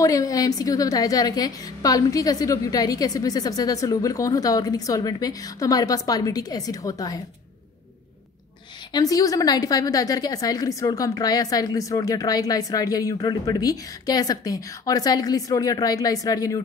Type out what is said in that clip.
और MCQ में बताया जा रहा है पाल्मिटिक एसिड और ब्यूटायरिक एसिड में से सबसे ज़्यादा सोल्यूबल कौन होता है ऑर्गेनिक सॉल्वेंट में, तो हमारे पास पाल्मिटिक एसिड होता है। MCQs number 95 में बताया जा रहा है कि असाइल ग्लिसरॉल को हम try acyl glycerol या ट्राई ग्लाइसराइड या न्यूट्रल लिपिड भी कह सकते हैं, और असाइल ग्लिसरॉल या ट्राई ग्लाइसराइड या।